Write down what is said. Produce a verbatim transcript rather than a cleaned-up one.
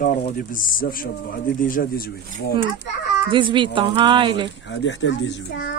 هادي بزاف شابه، هادي déjà dix-huit، voilà. dix-huit هاي لي. هادي حتى ل dix-huit.